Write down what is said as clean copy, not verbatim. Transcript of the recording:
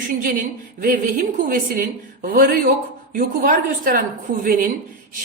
Düşüncenin ve vehim kuvvesinin varı yok, yoku var gösteren kuvvenin.